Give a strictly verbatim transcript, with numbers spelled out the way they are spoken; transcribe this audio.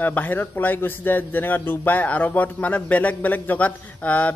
বাহিৰত পলাই গুচি যায়, যেনেকুৱা ডুবাই, আৰবত, মানে বেলেগ বেলেগ জেগাত।